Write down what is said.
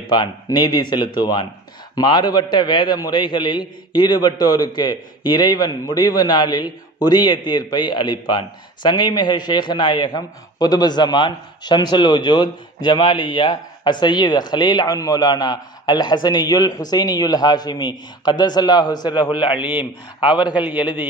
நீதி செலுத்துவான். மாறுபட்ட வேத முறைகளில் ஈடுபட்டோருக்கு இறைவன் முடிவு நாளில் உரிய தீர்ப்பை அளிப்பான். சங்கைமிகு ஷேഖ் நாயகம் குதுபுசமான் ஷம்சுல் உஜூத் ஜமாலியா அசையீத் ஹலீல் அன் மௌலானா அல் ஹசனியுல் ஹுசைனியுல் ஹாஷிமி கத்தசல்லாஹு சிர்ரஹுல் அலீம் அவர்கள் எழுதிய.